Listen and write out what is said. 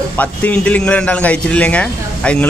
10 മിനിറ്റിൽ നിങ്ങൾ രണ്ടാളും കഴിച്ചിട്ടില്ലെങ്കിൽ അത് നിങ്ങൾ.